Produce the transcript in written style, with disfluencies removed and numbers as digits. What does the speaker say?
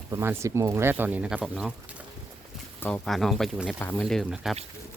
ประมาณ 10 โมงแล้วตอนนี้นะครับผมเนาะ ก็พาน้องไปอยู่ในป่าเหมือนเดิมนะครับ